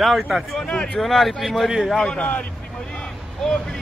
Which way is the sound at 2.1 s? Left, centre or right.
Centre.